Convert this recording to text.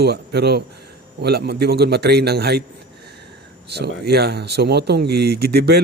Pero wala di man gud ma-train ang height. So yeah, so mao tong gi-develop.